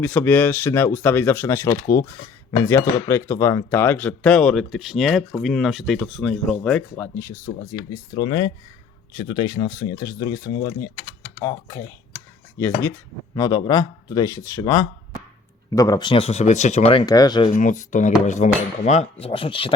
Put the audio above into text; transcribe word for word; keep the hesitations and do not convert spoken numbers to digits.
Sobie szynę ustawiać zawsze na środku, więc ja to zaprojektowałem tak, że teoretycznie powinno nam się tutaj to wsunąć w rowek. Ładnie się wsuwa z jednej strony. Czy tutaj się nam wsunie też z drugiej strony ładnie? Okej. Jest git. No dobra, tutaj się trzyma. Dobra, przyniosłem sobie trzecią rękę, żeby móc to nagrywać dwoma rękoma. Zobaczmy, czy się tak.